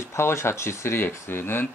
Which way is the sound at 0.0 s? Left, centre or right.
Left.